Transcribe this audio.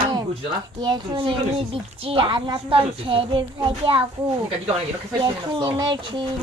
보여주잖아? 예수님을 믿지 않았던 죄를 회개하고 그러니까 네가 만약에 이렇게 설치해놨어. 예수님을 주인.